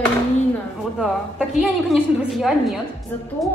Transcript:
Нина. О, да. Такие они, конечно, друзья, нет. Зато